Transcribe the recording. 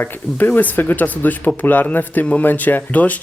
Były swego czasu dość popularne, w tym momencie dość